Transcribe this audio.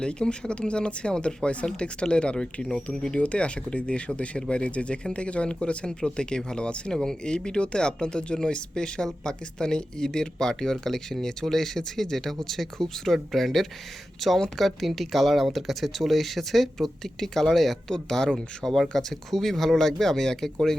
আলাইকুম, স্বাগতম জানাচ্ছি আমাদের ফয়সাল টেক্সটাইলের আরও একটি নতুন ভিডিওতে। আশা করি দেশ ও দেশের বাইরে যে যেখান থেকে জয়েন করেছেন প্রত্যেকেই ভালো আছেন। এবং এই ভিডিওতে আপনাদের জন্য স্পেশাল পাকিস্তানি ঈদের party wear collection নিয়ে চলে এসেছি, যেটা হচ্ছে খুবসুরত ব্র্যান্ডের চমৎকার তিনটি কালার আমাদের কাছে চলে এসেছে। প্রত্যেকটি কালারে এত দারুণ, সবার কাছে খুবই ভালো লাগবে। আমি এক এক করে।